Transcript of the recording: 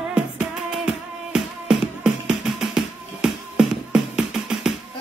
Sky.